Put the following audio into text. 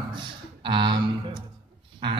And